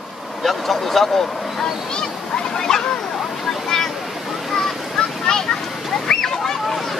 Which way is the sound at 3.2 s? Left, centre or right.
Centre.